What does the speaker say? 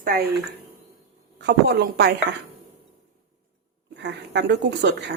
ใส่ ข้าวโพดลงไปค่ะ ค่ะตามด้วยกุ้งสดค่ะ